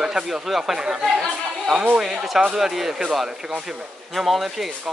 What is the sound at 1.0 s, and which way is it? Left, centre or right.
Chatter, centre.